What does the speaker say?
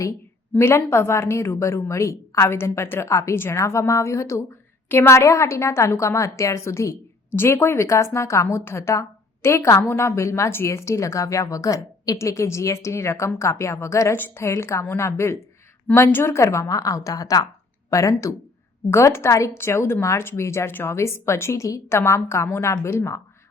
મિલન પવારને રૂબરૂ મળી આવેદનપત્ર આપી જણાવવામાં આવ્યું હતું કે માળિયાહાટીના તાલુકામાં અત્યાર સુધી જે કોઈ વિકાસના કામો થતા તે કામોના બિલમાં જીએસટી લગાવ્યા વગર, એટલે કે જીએસટીની રકમ કાપ્યા વગર જ થયેલ કામોના બિલ મંજૂર કરવામાં આવતા હતા. પરંતુ ગત તારીખ 14 માર્ચ 2024 પછીથી તમામ કામોના બિલમાં